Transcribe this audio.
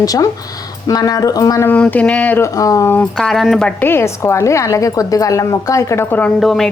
కొంచెం మనం తినే కారాన్ని బట్టి వేసుకోవాలి. అలాగే కొద్దిగా అల్లం ముక్క, ఇక్కడ ఒక 2.